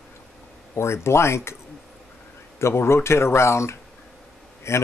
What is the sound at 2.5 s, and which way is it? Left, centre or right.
Speech, left.